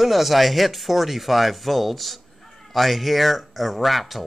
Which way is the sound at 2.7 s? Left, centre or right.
Centre.